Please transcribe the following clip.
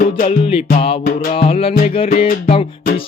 జల్లి పావురాల నెగరేద్దాం.